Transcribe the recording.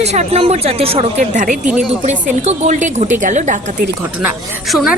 60 নম্বর জাতীয় সড়কের ধারে দিনে দুপুরে সেনকো গোল্ডে ঘটে গেল ডাকাতির ঘটনা। সোনার